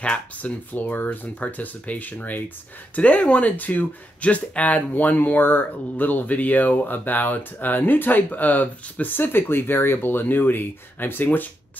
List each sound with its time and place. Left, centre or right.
0.0 s speech: left